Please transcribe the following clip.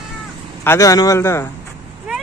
ಅದು ಅನುವಲ್ದು.